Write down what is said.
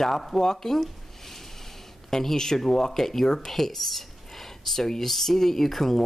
Stop walking, and he should walk at your pace. So you see that you can